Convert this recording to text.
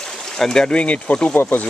And they are doing it for two purposes.